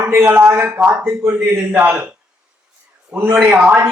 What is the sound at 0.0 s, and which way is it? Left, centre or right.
A man's voice, right.